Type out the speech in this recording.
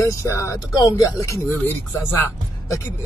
Tukaongea, lakini wewe Eric sasa, lakini.